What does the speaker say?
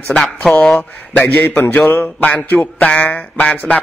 ស្ដាប់ធម៌ដែលយាយពន្យល់ បានជួបតា បានស្ដាប់។